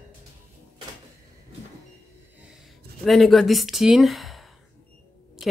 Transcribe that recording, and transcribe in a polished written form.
Then I got this tin.